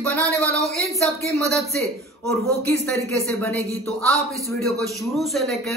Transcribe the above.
बनाने वाला हूं इन सब की मदद से, और वो किस तरीके से बनेगी तो आप इस वीडियो को शुरू से लेकर।